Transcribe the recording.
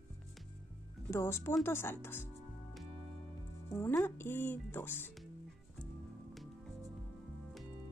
Dos puntos altos. Una y dos.